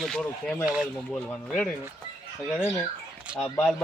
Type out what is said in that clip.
થોડુંક ધીમે અવાજમાં બોલવાનું, રેડી ને? ને આ બાલ.